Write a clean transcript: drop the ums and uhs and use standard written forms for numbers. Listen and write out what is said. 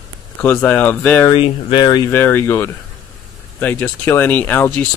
Because they are very, very, very good. They just kill any algae.